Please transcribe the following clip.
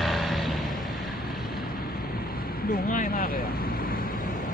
ดูง่ายมากเลยอ่ะ